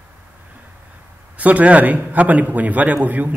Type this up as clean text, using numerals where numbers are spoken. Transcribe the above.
So tayari hapa nipo kwenye variable view.